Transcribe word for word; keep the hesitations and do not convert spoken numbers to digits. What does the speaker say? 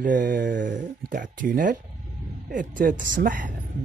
نتاع ال tunnel تسمح.